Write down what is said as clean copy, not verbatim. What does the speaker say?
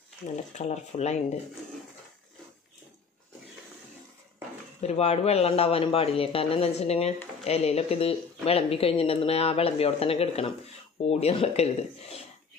നല്ല കളർഫുള്ളായിട്ടുണ്ട്. ഒരുപാട് വെള്ളം ഉണ്ടാവാനും പാടില്ല. കാരണം എന്താ വെച്ചിട്ടുണ്ടെങ്കിൽ ഇലയിലൊക്കെ ഇത് വിളമ്പി കഴിഞ്ഞിട്ടുണ്ടെങ്കിൽ ആ വിളമ്പിയോടെ തന്നെ എടുക്കണം, ഓടി നടക്കരുത്.